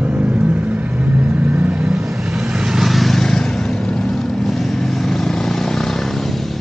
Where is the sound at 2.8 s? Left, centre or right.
Centre.